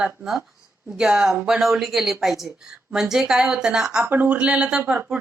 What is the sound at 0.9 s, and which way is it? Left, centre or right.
Speech, centre.